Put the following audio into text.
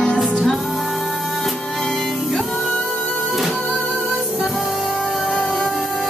As time goes by.